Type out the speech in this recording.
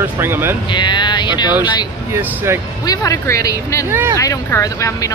Bring them in. Yeah, you know, like, yes, like we've had a great evening. Yeah. I don't care that we haven't been.